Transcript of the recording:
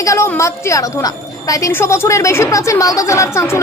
গেল মাতৃ আরাধনা। প্রায় 300 বছরের বেশি প্রাচীন মালদা জেলার চাঁচল।